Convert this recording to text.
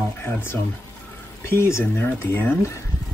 I'll add some peas in there at the end.